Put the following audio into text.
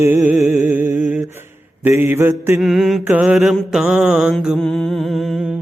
தெய்வத்தின் கரம் தாங்கும்.